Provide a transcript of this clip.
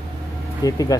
Titigas.